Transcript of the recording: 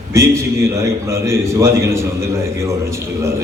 Bhim Singh direct பண்ணாரு. சிவாஜி கணேசன் வந்து hero நடிச்சிட்டு இருக்கிறாரு.